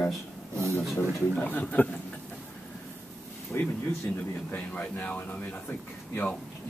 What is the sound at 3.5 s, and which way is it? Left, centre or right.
A man's voice, left.